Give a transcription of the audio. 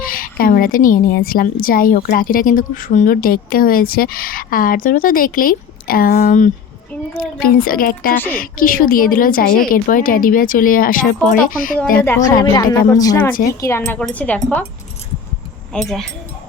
ক্যামেরাতে নিয়ে নিয়েছিলাম। যাই হোক, রাখিটা কিন্তু খুব সুন্দর দেখতে হয়েছে। আর তোমরা তো দেখলেই প্রিন্স ওকে একটা কিসু দিয়ে দিল। যাই হোক, এরপরে টেডি বিয়ার চলে আসার পরে দেখো রান্নাটা কেমন হয়েছে। কি কি রান্না করেছি দেখো, এই যে।